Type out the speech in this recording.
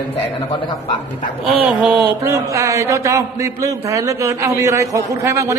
แสนอนาคตนะครับฝากติดตาม โอ้โห ปลื้มใจเจ้าจอมนี่ปลื้มแทนเหลือเกิน เอามีอะไรขอบคุณใครบ้างวันนี้